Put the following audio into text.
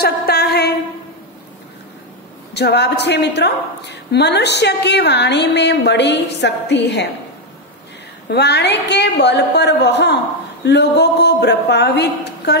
सकता है? જવાબ છે મિત્રો, मनुष्य की वाणी में बड़ी शक्ति है। वाणी के बल पर वह लोगों को प्रभावित कर।